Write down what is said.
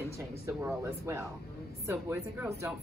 Can change the world as well. So boys and girls, don't